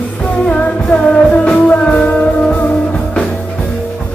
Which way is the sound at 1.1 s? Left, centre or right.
Left.